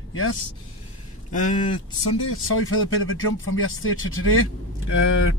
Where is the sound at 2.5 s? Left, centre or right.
Left.